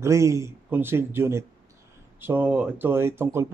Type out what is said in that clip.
Gray Concealed Unit. So ito ay tungkol